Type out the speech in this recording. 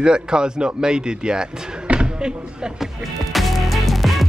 That car's not mated yet.